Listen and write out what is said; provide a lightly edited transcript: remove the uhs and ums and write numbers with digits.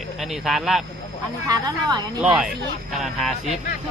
อันนี้ถาดละ อันนี้ถาดละ 100 อันนี้ 100 50 อันนั้น 50